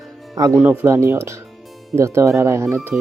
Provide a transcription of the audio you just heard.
আগুনও ফুরানি ওর দেখতে পারা রায়হানে থই।